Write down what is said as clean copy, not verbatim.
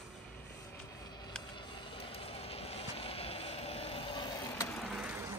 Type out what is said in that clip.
(no speech)